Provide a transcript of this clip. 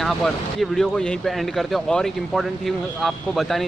यहाँ पर। ये वीडियो को यहीं पे एंड करते हैं। और एक इम्पॉर्टेंट थिंग आपको बतानी।